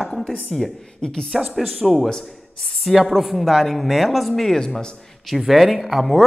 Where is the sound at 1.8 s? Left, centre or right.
Centre.